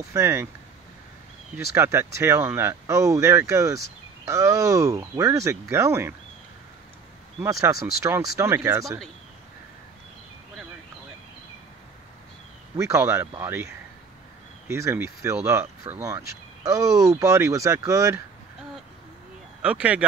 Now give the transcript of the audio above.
Thing. You just got that tail on that. Oh, there it goes. Oh, where is it going? You must have some strong stomach acid. Body. Whatever you call it. We call that a body. He's going to be filled up for lunch. Oh, buddy, was that good? Yeah. Okay, guys.